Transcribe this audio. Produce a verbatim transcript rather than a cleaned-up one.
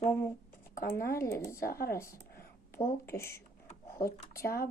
Моєму каналі зараз поки що хоча.